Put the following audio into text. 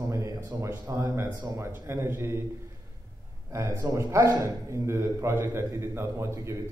So much time and so much energy and so much passion in the project that he did not want to give it.